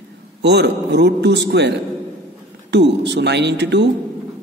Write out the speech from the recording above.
Over root 2 square 2, so 9 into 2.